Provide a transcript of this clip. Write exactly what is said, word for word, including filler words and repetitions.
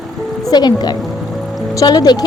Second card, চলো দেখে।